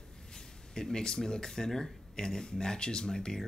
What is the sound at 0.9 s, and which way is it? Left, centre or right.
Speech, left.